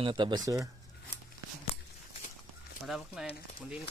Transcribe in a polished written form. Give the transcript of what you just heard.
Na tabas, sir. Malawak na yan. Malinis.